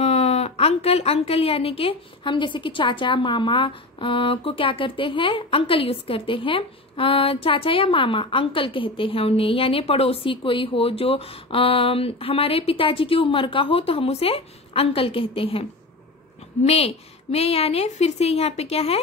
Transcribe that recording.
Uncle, uncle यानी कि हम जैसे कि चाचा मामा को क्या करते हैं, अंकल यूज करते हैं। चाचा या मामा अंकल कहते हैं उन्हें, यानी पड़ोसी कोई हो जो हमारे पिताजी की उम्र का हो तो हम उसे अंकल कहते हैं। मे, मे यानी फिर से यहाँ पे क्या है?